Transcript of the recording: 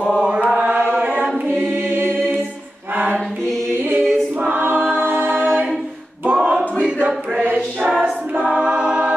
For I am his and he is mine, bought with the precious blood.